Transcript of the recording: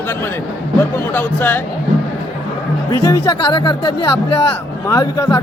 लोकांमध्ये भरपूर मोठा उत्साह आहे. बीजेपीच्या कार्यकर्त्यांनी आपल्या महाविकास.